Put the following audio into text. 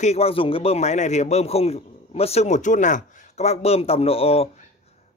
Khi các bác dùng cái bơm máy này thì bơm không mất sức một chút nào. Các bác bơm tầm độ.